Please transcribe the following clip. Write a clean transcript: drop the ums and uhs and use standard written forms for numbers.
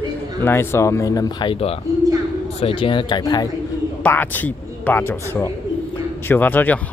那时候没能拍的，所以今天改拍87、89次了。出发车就好。